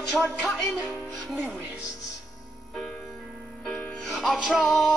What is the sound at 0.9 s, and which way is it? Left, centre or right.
Speech, centre.